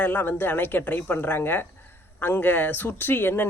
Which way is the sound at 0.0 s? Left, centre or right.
Left.